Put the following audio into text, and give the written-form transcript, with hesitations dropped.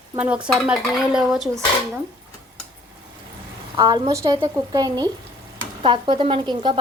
మనం ఒకసారి మగ్గినాయో లేవో చూసుకుందాం. ఆల్మోస్ట్ అయితే కుక్ అయినాయి, కాకపోతే మనకి ఇంకా.